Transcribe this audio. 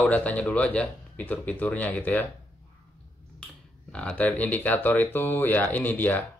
Datanya dulu aja, fitur-fiturnya gitu ya. Nah, trend indikator itu ya ini dia.